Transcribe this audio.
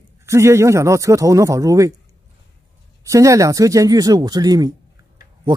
直接影响到车头能否入位。现在两车间距是50厘米，我。